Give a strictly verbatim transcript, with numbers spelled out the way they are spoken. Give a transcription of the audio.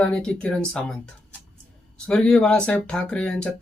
की किरण सामंत. स्वर्गीय बाळासाहेब ठाकरे यांच्या.